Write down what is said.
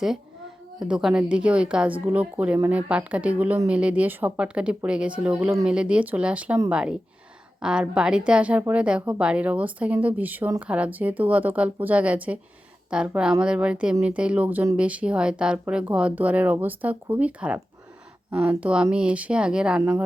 দোকানের দিকে ওই কাজগুলো করে, মানে পাটকাঠিগুলো মেলে দিয়ে, সব পাটকাঠি পড়ে গেছিলো, ওগুলো মেলে দিয়ে চলে আসলাম বাড়ি। আর বাড়িতে আসার পরে দেখো বাড়ির অবস্থা কিন্তু ভীষণ খারাপ, যেহেতু গতকাল পূজা গেছে, তারপর আমাদের বাড়িতে এমনিতেই লোকজন বেশি হয়, তারপরে ঘর দুয়ারের অবস্থা খুবই খারাপ। তো আমি এসে আগে রান্নাঘর।